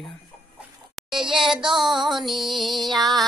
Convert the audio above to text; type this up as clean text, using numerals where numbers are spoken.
ये दुनिया।